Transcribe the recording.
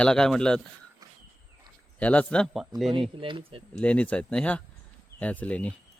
ह्याला काय म्हटलं? ह्यालाच ना लेणी? लेणीच आहेत ना ह्या? ह्याच लेणी.